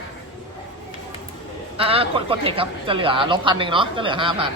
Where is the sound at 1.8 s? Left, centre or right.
Centre.